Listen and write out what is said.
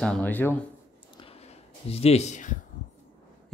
Санузел. Здесь.